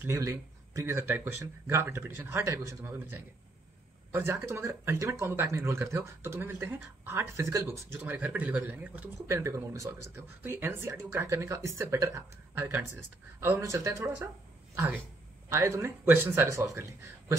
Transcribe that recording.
Labelling, previous type question, graph interpretation, हर type question तुम्हें मिल जाएंगे। और जाके तुम अगर ultimate combo pack में एनरोल करते हो तो तुम्हें मिलते हैं 8 फिजिकल बुक्स जो तुम्हारे घर पे डिलीवर हो जाएंगे और तुम उसको pen paper mode में सॉल्व कर सकते हो। तो ये एनसीईआरटी को क्रैक करने का इससे better app I can't suggest. अब हम लोग चलते हैं थोड़ा सा आगे। आए तुमने क्वेश्चन सारे सॉल्व कर लिए।